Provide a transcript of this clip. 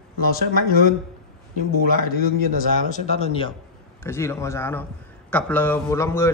Nó sẽ mạnh hơn, nhưng bù lại thì đương nhiên là giá nó sẽ đắt hơn nhiều. Cái gì nó có giá nó. Cặp L150.